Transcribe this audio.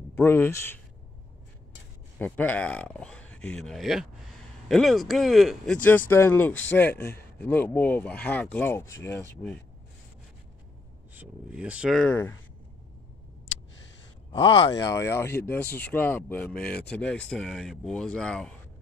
Brush. Pow. And yeah, it looks good. It just doesn't look satin. It look more of a high gloss, you ask me. So, yes, sir. All right, y'all. Y'all hit that subscribe button, man. Till next time, your boy's out.